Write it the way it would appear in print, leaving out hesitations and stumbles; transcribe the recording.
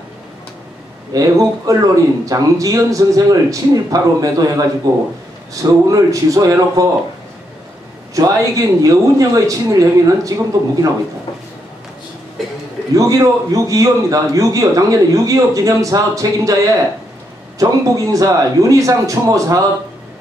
애국 언론인 장지연 선생을 친일파로 매도해가지고 서훈을 취소해놓고 좌익인 여운형의 친일 행위는 지금도 묵인하고 있다. 6.15, 6.25입니다. 6.25, 작년에 6.25 기념사업 책임자의 종북인사 윤희상 추모사업.